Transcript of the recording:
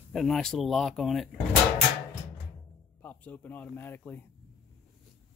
Got a nice little lock on it. Pops open automatically.